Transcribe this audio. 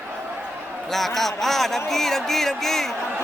ลาครับ ดำกี้ ดำกี้ ดำกี้